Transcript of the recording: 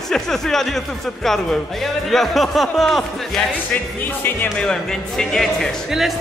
Cieszę, że ja nie jestem przed karłem. A ja będę Ja 3 dni się nie myłem, więc się nie ciesz. Tyle.